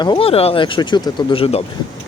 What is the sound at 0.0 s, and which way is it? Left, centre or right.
Speech, left.